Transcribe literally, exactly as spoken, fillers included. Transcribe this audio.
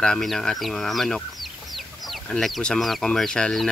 Ng ating mga manok. Unlike po sa mga commercial na.